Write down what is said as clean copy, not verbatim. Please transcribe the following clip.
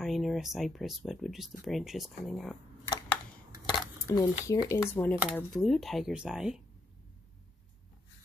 Pine or a cypress wood with just the branches coming out. And then here is one of our blue tiger's eye.